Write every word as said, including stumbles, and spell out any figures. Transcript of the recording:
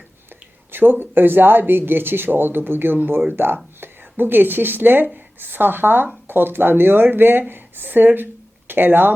Çok özel bir geçiş oldu bugün burada. Bu geçişle saha kodlanıyor ve sır kelam.